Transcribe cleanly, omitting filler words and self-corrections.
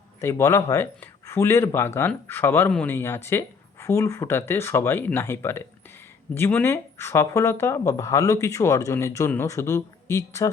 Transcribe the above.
তাই বলা হয়, ফুলের বাগান সবার মনেই আছে, ফুল ফোটাতে সবাই নাহি পারে। জীবনে সফলতা বা ভালো কিছু অর্জনের জন্য শুধু ইচ্ছা।